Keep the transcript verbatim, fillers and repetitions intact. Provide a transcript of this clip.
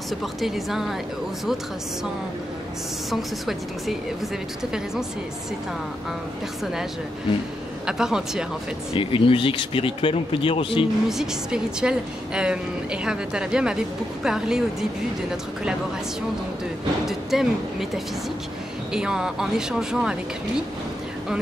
Se porter les uns aux autres sans, sans que ce soit dit. Donc vous avez tout à fait raison, c'est un, un personnage mm. à part entière en fait. Et une musique spirituelle, on peut dire aussi? Une musique spirituelle. Euh, Ehab Tarabiya m'avait beaucoup parlé au début de notre collaboration, donc de, de thèmes métaphysiques, et en, en échangeant avec lui, on